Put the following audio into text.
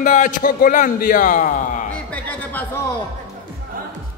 Chocolandia. Pipe, ¿qué te pasó?